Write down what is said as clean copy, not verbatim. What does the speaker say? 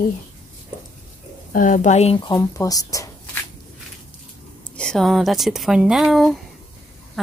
Buying compost. So that's it for now.